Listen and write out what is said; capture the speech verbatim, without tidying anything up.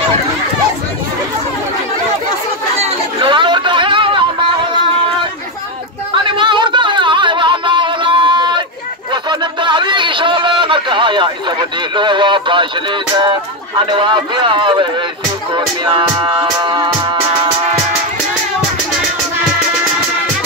Ani waa biyaabay.